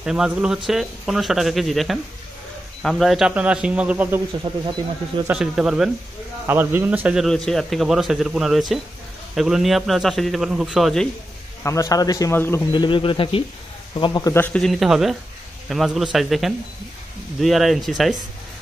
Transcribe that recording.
এই মাছগুলো হচ্ছে 1500 টাকা কেজি। দেখেন আমরা এটা আপনারা শিং মাগুর পাবদা গুলশার সাথে সাথে মাছ হিসেবে চাষে দিতে পারবেন। আবার বিভিন্ন সাইজের রয়েছে, এর থেকে বড় সাইজের পোনা রয়েছে, এগুলো নিয়ে আপনারা চাষে দিতে পারবেন খুব সহজেই। আমরা সারা দেশে এই মাছগুলো হোম ডেলিভারি করে থাকি। কমপক্ষে 10 কেজি নিতে হবে। এই মাছগুলোর সাইজ দেখেন 2-2.5 ইঞ্চি সাইজ।